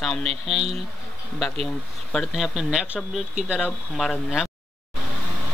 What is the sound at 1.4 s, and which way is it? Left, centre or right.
Speech, centre.